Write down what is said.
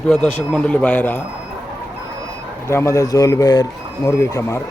প্রিয় দর্শক মণ্ডলী ভাইয়েরা, এটা আমাদের জোয়েল ভাইয়ের মুরগির খামার।